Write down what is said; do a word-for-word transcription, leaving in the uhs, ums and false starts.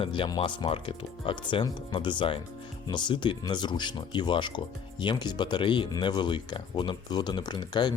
Для мас-маркету, акцент на дизайн. Носити незручно і важко. Ємкість батареї невелика, водонепроникальність.